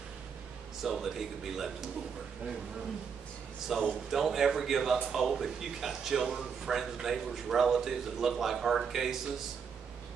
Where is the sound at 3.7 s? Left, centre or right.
Centre.